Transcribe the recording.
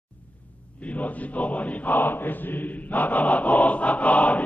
命ともにかけし仲間と盛り。